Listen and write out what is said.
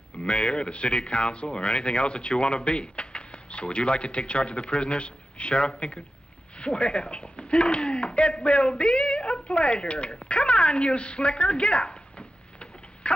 The mayor, the city council, or anything else that you want to be. So would you like to take charge of the prisoners, Sheriff Pinkard? Well, it will be a pleasure. Come on, you slicker, get up. Come.